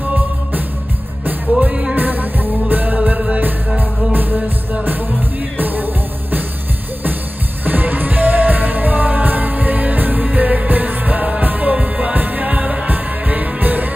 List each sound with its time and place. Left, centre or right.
1.6 s music: right
2.0 s music: right
5.6 s music: right
7.6 s music: right